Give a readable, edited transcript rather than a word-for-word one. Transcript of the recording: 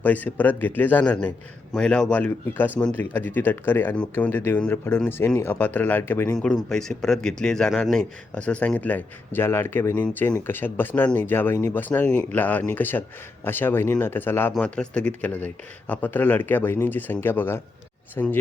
पैसे परत घेतले जाणार नाही. महिला व बाल विकास मंत्री अदिती तटकरे आणि मुख्यमंत्री देवेंद्र फडणवीस यांनी अपात्र लाडक्या बहिणींकडून पैसे परत घेतले जाणार नाही असं सांगितलं आहे. ज्या लाडक्या बहिणींचे निकषात बसणार नाही, ज्या बहिणी बसणार नाही निकषात, अशा बहिणींना त्याचा लाभ मात्र स्थगित केला जाईल. अपात्र लाडक्या बहिणींची संख्या बघा. संजय.